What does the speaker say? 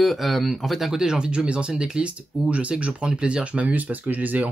En fait, d'un côté, j'ai envie de jouer mes anciennes decklists où je sais que je prends du plaisir, je m'amuse parce que je les ai.